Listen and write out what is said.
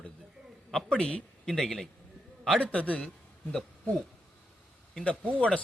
அப்படி இந்த இலை. அடுத்தது இந்த பூ. இந்த பூவோட